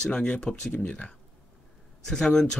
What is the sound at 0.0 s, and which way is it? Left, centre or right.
Speech, left.